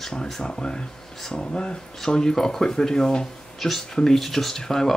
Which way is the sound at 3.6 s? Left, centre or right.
Centre.